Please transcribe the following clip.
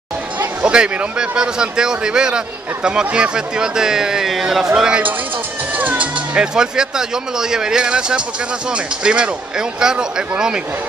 Ok, mi nombre es Pedro Santiago Rivera, estamos aquí en el Festival de la Flor en Aibonito. El Ford Fiesta yo me lo debería ganar, ¿sabes por qué razones? Primero, es un carro económico.